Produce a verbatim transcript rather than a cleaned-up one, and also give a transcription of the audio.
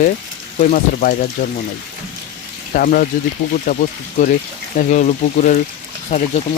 কই মাছের ভাইরাস জন্ম নেয়। তা আমরা যদি পুকুরটা প্রস্তুত করি, দেখা গেলো পুকুরের সাথে যত।